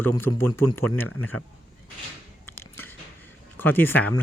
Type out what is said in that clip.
ดมสมบูรณ์พูนผลเนี่ยแหละนะครับ ข้อที่3